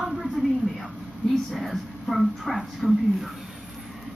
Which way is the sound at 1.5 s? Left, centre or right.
Centre.